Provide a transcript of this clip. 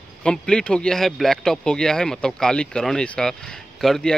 Complete हो गया है, ब्लैक टॉप हो गया है, मतलब कालीकरण इसका कर दिया।